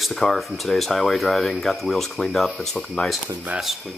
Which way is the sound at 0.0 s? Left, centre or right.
Centre.